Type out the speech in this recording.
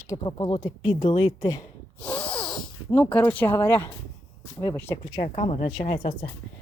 Прополоти, підлити. Ну, коротше говоря, вибачте, включаю камеру, починається це.